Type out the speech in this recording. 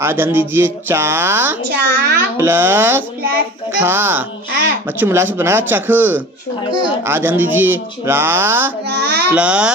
ध्यान दीजिए, चा प्लस खा, बच्चों मिला से बनाया चख। ध्यान दीजिए, रा प्लस।